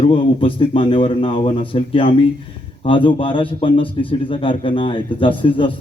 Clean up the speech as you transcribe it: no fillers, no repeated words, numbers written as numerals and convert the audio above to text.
सर्व उपस्थित मान्यवरांना आव्हान असेल की आम्ही हा जो 1250 TCDचा कारखाना आहे, तर जास्तीत जास्त.